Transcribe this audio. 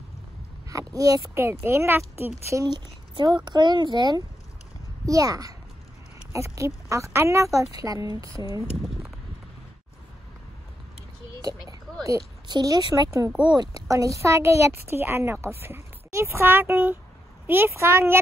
Habt ihr es gesehen, dass die Chili so grün sind? Ja. Es gibt auch andere Pflanzen. Die Chili schmecken gut. Die Chili schmecken gut. Und ich frage jetzt die andere Pflanzen. Wir fragen.